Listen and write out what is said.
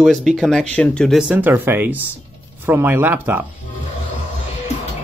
USB connection to this interface from my laptop.